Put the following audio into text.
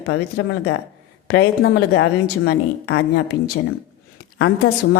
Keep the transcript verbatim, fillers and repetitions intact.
పవిత్రములుగా ప్రయత్నములు గావించుమని ఆజ్ఞాపించెను. అంత సుమ.